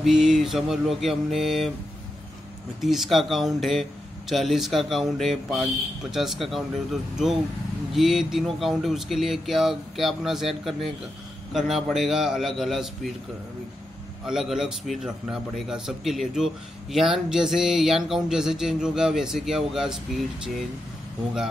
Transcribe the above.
अभी समझ लो कि हमने 30 का काउंट है, 40 का काउंट है, 50 का काउंट है, तो जो ये तीनों काउंट है उसके लिए क्या क्या अपना सेट करना पड़ेगा, अलग अलग स्पीड रखना पड़ेगा सबके लिए। जो यान काउंट जैसे चेंज होगा वैसे क्या होगा, स्पीड चेंज होगा।